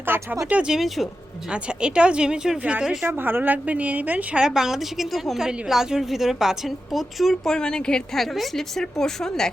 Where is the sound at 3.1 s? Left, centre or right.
Right.